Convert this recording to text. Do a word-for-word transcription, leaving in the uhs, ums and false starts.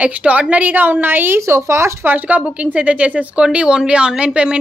ఎక్స్ట్రాడినరీగా ఉన్నాయి. So fast ఫాస్ట్గా బుకింగ్స్ అయితే చేసేసుకోండి. Only online payment.